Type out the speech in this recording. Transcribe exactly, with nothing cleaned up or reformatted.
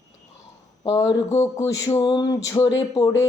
অর্ঘ্যকুসুম ঝরে পড়ে।